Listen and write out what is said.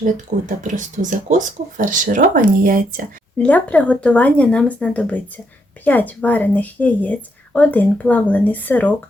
Швидку та просту закуску фаршировані яйця. Для приготування нам знадобиться 5 варених яєць, 1 плавлений сирок,